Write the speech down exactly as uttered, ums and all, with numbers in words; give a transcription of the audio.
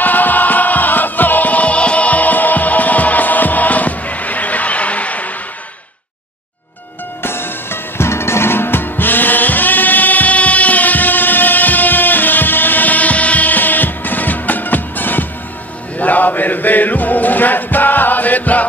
La verde luna está detrás.